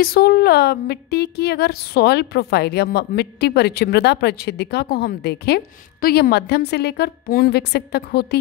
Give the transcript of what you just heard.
Soul मिट्टी की अगर सॉइल प्रोफाइल या मिट्टी मृदा परिच्छेदिका को हम देखें तो ये मध्यम से लेकर पूर्ण विकसित तक होती।